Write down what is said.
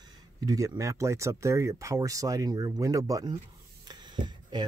You do get map lights up there, your power sliding rear window button, and